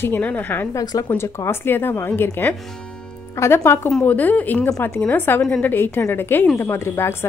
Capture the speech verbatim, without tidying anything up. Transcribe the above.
ஏன்னா நான் ஹேண்ட்பேக்ஸ்லாம் கொஞ்சம் காஸ்ட்லியாக தான் வாங்கியிருக்கேன். அதை பார்க்கும்போது இங்கே பார்த்தீங்கன்னா seven hundred eight ஹண்ட்ரடுக்கே இந்த மாதிரி பேக்ஸ்.